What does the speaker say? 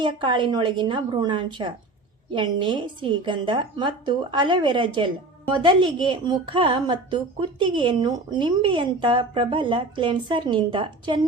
ಕಾಳಿನೊಳಗಿನ ಭ್ರೂಣಾಂಶ, ಎಣ್ಣೆ, ಶ್ರೀಗಂಧ ಮತ್ತು aloe vera gel. ಮೊದಲಿಗೆ ಮುಖ ಮತ್ತು ಕುತ್ತಿಗೆಯನ್ನು ನಿಂಬೆಯಂಥ ಪ್ರಬಲ ಕ್ಲೆನ್ಸರ್ನಿಂದ.